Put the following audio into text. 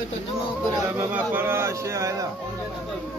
Mama para share.